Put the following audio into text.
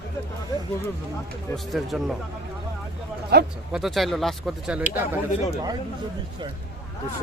গোস্তের জন্য। আচ্ছা, কত চাইলো লাস্ট? কত চাইলো এটা আপনার কাছে? 220।